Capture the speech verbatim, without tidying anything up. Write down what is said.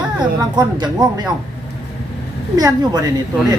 ลางคนก็งงนี่เอ้า แม่นอยู่บ่เดี๋ยวนี้ตัวเลข